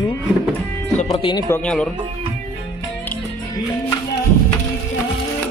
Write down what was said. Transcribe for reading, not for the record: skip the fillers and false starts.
Seperti ini bloknya lur.